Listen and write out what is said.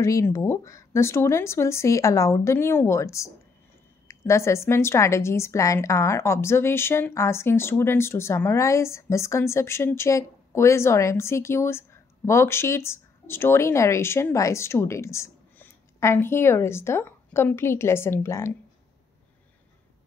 Rainbow, the students will say aloud the new words. The assessment strategies planned are observation, asking students to summarize, misconception check, quiz or MCQs, worksheets, story narration by students. And here is the complete lesson plan.